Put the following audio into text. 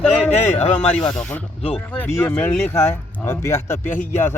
એ હવે મારી વાત સાંભળો. જો બીએ મેળ નહીં ખાય, હવે પ્યાસ તો પેહી ગયા છે.